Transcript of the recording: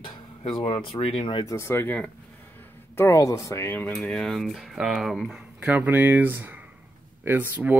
Is what it's reading right this second. They're all the same in the end. Companies, it's